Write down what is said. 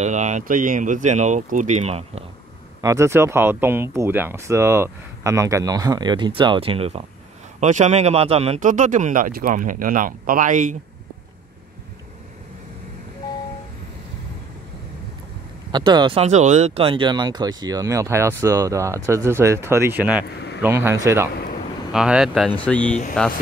啊，最近不是之前都固定嘛，啊，这次又跑东部这样，42还蛮感动，有听正好听对方。我下面个把咱们多多点的一起关片，留档，拜拜。啊，对了，上次我是个人觉得蛮可惜的，没有拍到42，对吧？这次所以特地选在龙潭隧道，然后还在等41，然后。